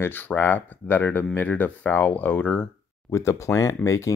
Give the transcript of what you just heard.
A trap that it emitted a foul odor, with the plant making.